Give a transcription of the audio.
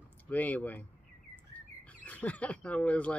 But anyway, I was like.